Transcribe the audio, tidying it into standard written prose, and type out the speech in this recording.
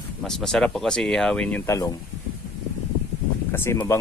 Mas masarap po kasi ihawin yung talong. Kasi mabango.